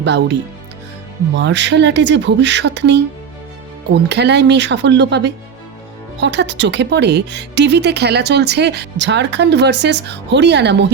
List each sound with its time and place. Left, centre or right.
0.0 s speech: right
1.4 s speech: right